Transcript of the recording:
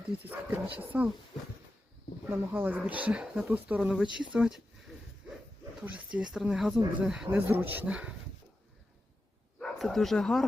Дивіться, скільки начесала. Намагалась більше на ту сторону вичісувати. Тоже з цієї сторони газон буде незручно. Це дуже гарно.